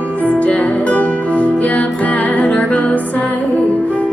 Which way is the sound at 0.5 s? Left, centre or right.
Left.